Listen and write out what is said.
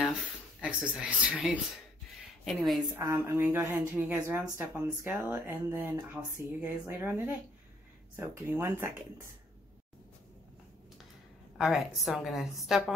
Enough exercise, right? Anyways, I'm going to go ahead and turn you guys around, step on the scale, and then I'll see you guys later on today. So give me 1 second. All right, so I'm going to step on.